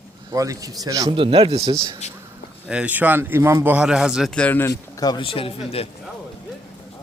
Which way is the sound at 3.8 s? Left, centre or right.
Centre.